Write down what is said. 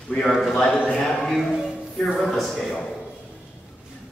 We are delighted to have you here with us, Gail.